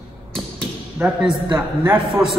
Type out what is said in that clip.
That means the net force